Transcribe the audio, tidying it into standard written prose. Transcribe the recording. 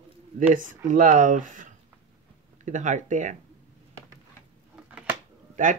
This love. See the heart there? That